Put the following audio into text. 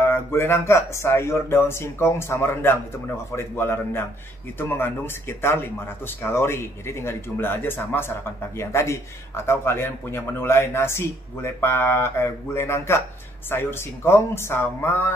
Gulai nangka, sayur daun singkong sama rendang, itu menu favorit gua lah rendang. Itu mengandung sekitar 500 kalori. Jadi tinggal dijumlah aja sama sarapan pagi yang tadi. Atau kalian punya menu lain, nasi, gulai nangka, sayur singkong sama